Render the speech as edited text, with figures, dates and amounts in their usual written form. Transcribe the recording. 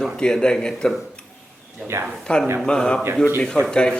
สมเกียรติได้ไง ท่านมหาประยุทธ์นี่เข้าใจ